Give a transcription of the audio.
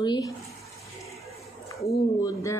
وده.